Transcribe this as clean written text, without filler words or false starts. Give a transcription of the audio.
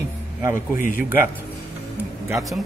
Ah, vai corrigir o gato. O gato você não